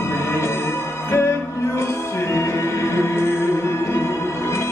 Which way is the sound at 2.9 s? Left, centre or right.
Left.